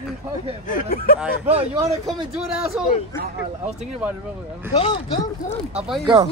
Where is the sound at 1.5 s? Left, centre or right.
Centre.